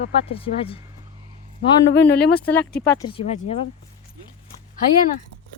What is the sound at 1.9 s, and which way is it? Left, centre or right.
Speech, left.